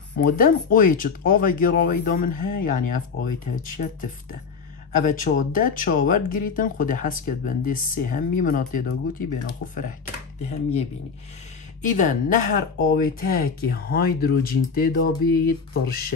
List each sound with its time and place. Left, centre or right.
0.2 s speech: left